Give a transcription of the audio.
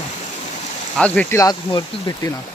आज भेटतील, आज वरतीच भेटतील ना.